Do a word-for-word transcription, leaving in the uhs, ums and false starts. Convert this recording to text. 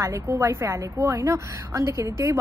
हालेको, वाइफाई हालेको होइन। अन्तखेरि त्यही।